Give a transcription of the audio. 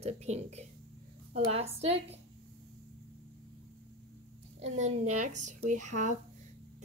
It's a pink elastic. And then next we have